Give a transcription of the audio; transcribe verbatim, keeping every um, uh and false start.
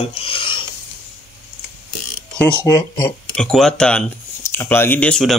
Kekuatan. Apalagi dia sudah.